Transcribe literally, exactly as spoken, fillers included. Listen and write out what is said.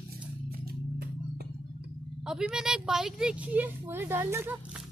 अभी मैंने एक बाइक देखी है, मुझे डर लगा।